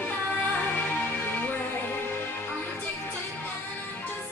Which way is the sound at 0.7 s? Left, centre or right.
Left.